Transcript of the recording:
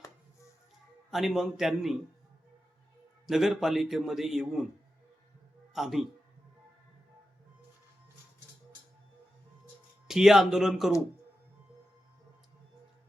आणि मग त्यांनी नगरपालिकेमध्ये येऊन आम्ही ठिय्या आंदोलन करू.